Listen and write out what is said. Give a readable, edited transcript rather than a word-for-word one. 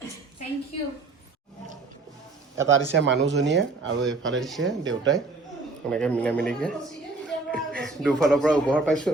Thank you. এটা দিছে মানুহজনীয়ে আৰু এইফালে দিছে দেউতাই। এনেকৈ মিলা মিলিকৈ দুফালৰ পৰা উপহাৰ পাইছোঁ।